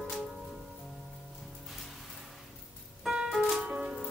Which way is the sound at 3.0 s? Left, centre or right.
Centre.